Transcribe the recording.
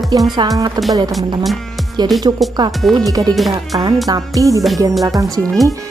Yang sangat tebal ya teman-teman. Jadi cukup kaku jika digerakkan, tapi di bagian belakang sini